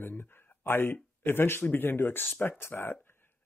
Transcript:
I eventually began to expect that.